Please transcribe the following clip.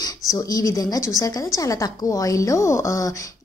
So ఈ విధంగా చూసారు కదా, చాలా తక్కువ ఆయిల్లో.